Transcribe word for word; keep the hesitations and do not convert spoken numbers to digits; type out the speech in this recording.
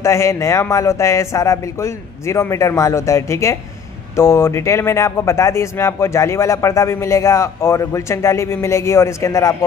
है, नया माल होता है सारा, बिल्कुल ज़ीरो मीटर माल होता है, ठीक है। तो डिटेल मैंने आपको बता दी। इसमें आपको जाली वाला पर्दा भी मिलेगा और गुलशन जाली भी मिलेगी और इसके अंदर आपको।